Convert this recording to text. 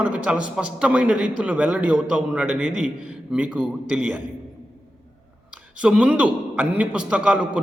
మనకు చాలా స్పష్టమైన రీతిలో వెల్లడి అవుతూ ఉన్నాడనేది మీకు తెలియాలి. సో ముందు అన్ని పుస్తకాలు.